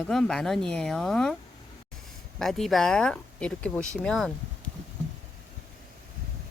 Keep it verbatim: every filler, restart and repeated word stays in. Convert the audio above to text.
만 원이에요. 마디바 이렇게 보시면.